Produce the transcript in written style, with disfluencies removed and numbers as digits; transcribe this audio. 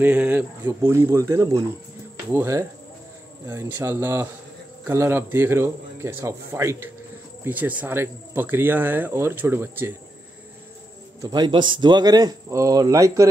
हैं जो बोनी बोलते हैं ना, बोनी वो है। इंशाल्लाह कलर आप देख रहे हो कैसा वाइट, पीछे सारे बकरियां हैं और छोटे बच्चे। तो भाई बस दुआ करें और लाइक करें।